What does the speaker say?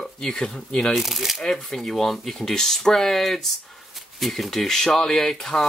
You can, you know, you can do everything you want. You can do spreads, you can do Charlier cut.